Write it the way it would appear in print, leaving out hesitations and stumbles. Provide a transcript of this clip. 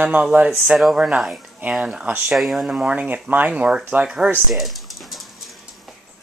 I'm going to let it set overnight, and I'll show you in the morning if mine worked like hers did.